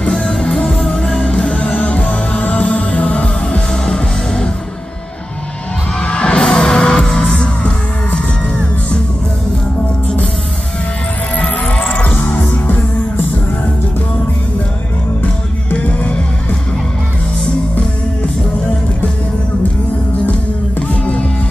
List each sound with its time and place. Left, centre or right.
0.1 s music: centre
0.4 s music: centre
5.9 s music: left
11.3 s music: left
12.0 s music: left
15.7 s music: left
20.9 s music: left